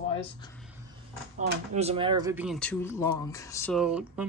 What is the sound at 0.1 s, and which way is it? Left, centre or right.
Speech, centre.